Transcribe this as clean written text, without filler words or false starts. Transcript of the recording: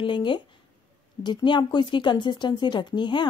लेंगे। जितनी आपको इसकी कंसिस्टेंसी रखनी है।